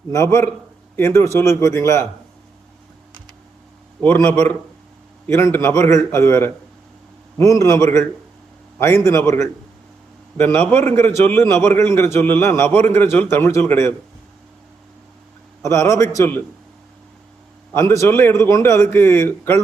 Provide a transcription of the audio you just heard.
நபர் என்று ஒரு சொல் இருக்கு பார்த்தீங்களா? ஒரு நபர், இரண்டு நபர்கள், அது வேற. மூன்று நபர்கள், ஐந்து நபர்கள். இந்த நபருங்கிற சொல்லு, நபர்கள்ங்கிற சொல்லுலாம், நபருங்கிற சொல் தமிழ் சொல் கிடையாது, அது அரபிக் சொல்லு. அந்த சொல்லை எடுத்துக்கொண்டு அதுக்கு.